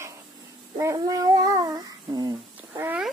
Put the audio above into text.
Mama lo.